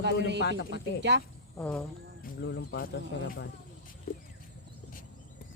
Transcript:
Naglulumpatan pati. Oo. Naglulumpatan sa labas.